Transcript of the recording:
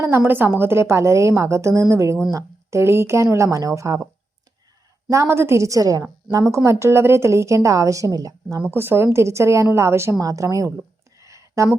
നമ്മുടെ സമൂഹത്തിലെ പലരെയും അകത്തുനിന്ന് വിഴുങ്ങുന്ന തെളിയിക്കാനുള്ള മനോഭാവം. നാം അത് തിരിച്ചറിയണം. നമുക്ക് മറ്റുള്ളവരെ തെളിയിക്കേണ്ട ആവശ്യമില്ല. നമുക്ക് സ്വയം തിരിച്ചറിയാനുള്ള ആവശ്യം മാത്രമേ ഉള്ളൂ. നമുക്ക്.